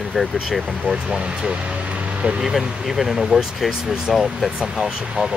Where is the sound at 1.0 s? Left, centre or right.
Right.